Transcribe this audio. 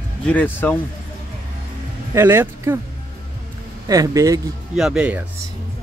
Direção elétrica, airbag e ABS.